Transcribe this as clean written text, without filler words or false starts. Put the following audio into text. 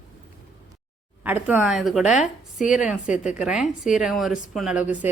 அடுத்து நான் இது கூட சீரகம் சேர்த்துக்கிறேன். சீரகம் 1 ஸ்பூன் அளவுக்கு.